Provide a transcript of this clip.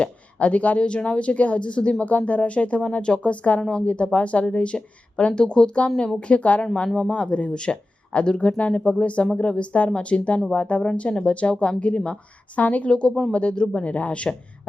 અધિકારીઓએ જણાવ્યું છે કે હજુ સુધી મકાન ધરાશાયી થવાના ચોક્કસ કારણો અંગે તપાસ ચાલી રહી છે, પરંતુ ખોદકામને મુખ્ય કારણ માનવામાં આવી રહ્યું છે. આ દુર્ઘટનાને પગલે સમગ્ર વિસ્તારમાં ચિંતાનું વાતાવરણ છે અને બચાવ કામગીરીમાં સ્થાનિક લોકો પણ મદદરૂપ બની રહ્યા છે.